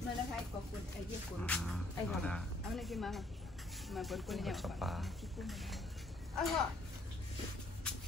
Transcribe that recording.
စီၤပၤ.